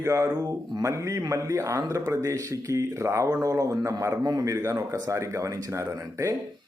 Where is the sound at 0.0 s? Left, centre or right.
Right.